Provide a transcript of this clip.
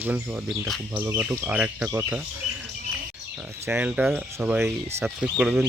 সবার দিনটা খুব ভালো কাটুক। আর একটা কথা, চ্যানেলটা সবাই সাবস্ক্রাইব করে দেবেন।